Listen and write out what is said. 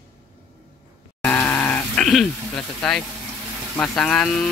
Nah, sudah selesai pemasangan.